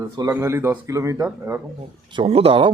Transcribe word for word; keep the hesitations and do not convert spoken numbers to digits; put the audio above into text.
Solang valley দশ kilometre এরকম। চলো দাঁড়াও।